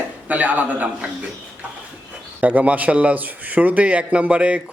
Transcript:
তাহলে আলাদা দাম থাকবে। কাকা মাশাআল্লাহ, শুরুতেই এক নম্বরে।